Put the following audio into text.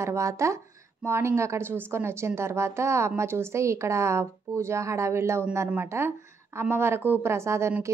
తర్వాత మార్నింగ్ అక్కడ చూసుకొని వచ్చిన తర్వాత అమ్మ చూస్తే ఇక్కడ పూజ హడావిడిలో ఉందన్నమాట. అమ్మ వరకు ప్రసాదానికి.